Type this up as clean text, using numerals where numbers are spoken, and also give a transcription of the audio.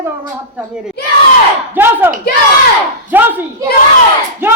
আমার হাতটা মেরে। জয়। জয়।